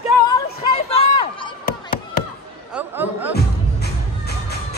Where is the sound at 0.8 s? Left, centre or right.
Centre.